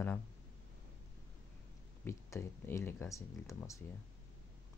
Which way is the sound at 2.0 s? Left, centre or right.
Centre.